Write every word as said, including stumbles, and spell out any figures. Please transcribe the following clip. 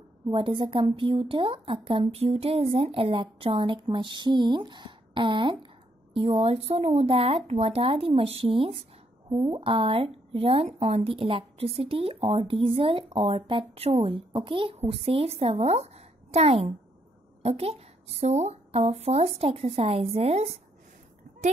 What is a computer? A computer is an electronic machine, and you also know that what are the machines who are run on the electricity or diesel or petrol, okay, who saves our time. Okay, so our first exercise is tick.